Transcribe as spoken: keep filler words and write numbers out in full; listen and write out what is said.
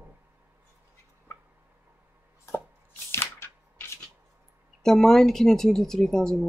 The mind can attune to three thousand.